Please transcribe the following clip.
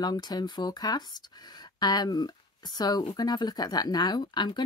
Long-term forecast. So we're going to have a look at that now. I'm going